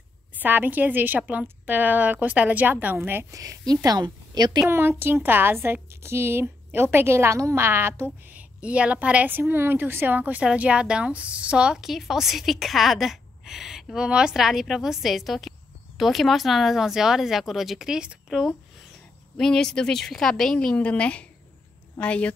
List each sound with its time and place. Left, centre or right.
0.3 s a woman's voice: right
3.3 s a woman's voice: right
4.6 s a woman's voice: right
7.6 s a woman's voice: right
8.4 s a woman's voice: right
9.3 s a woman's voice: right; by 18.5 s centre
19.3 s speech: centre
20.5 s a woman's voice: centre